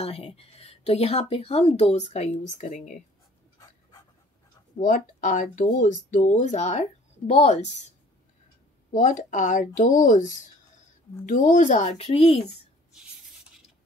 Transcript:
है, तो यहाँ पे हम those का यूज करेंगे। What are those? Those are balls. What are those? Those are trees.